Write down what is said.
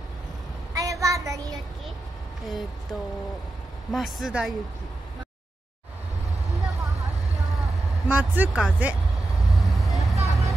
あれは何行き？増田行き。松風。